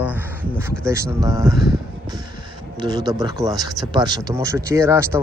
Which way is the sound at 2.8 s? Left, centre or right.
Centre.